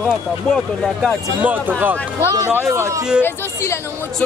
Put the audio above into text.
Kaka moto na kati, moto kaka. Naoyeba te. Ezosila nango.